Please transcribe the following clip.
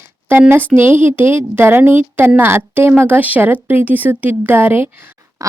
ತನ್ನ ಸ್ನೇಹಿತೆ ಧರಣಿ ತನ್ನ ಅತ್ತೆ ಮಗ ಶರತ್ ಪ್ರೀತಿಸುತ್ತಿದ್ದಾರೆ.